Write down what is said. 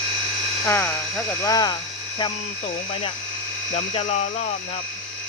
ถ้าเกิดว่าแคมสูงไปเนี่ย เดี๋ยวมันจะรอรอบนะครับ